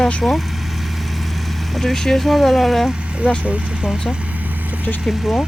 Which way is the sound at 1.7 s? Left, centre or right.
Centre.